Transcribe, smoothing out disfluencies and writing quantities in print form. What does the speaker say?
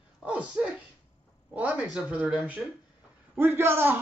Oh, sick. Well, that makes up for the redemption. We've got a